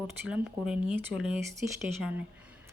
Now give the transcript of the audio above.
করছিলাম, করে নিয়ে চলে এসেছি স্টেশনে।